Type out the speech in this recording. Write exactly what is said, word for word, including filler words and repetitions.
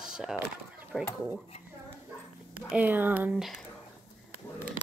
So it's pretty cool. And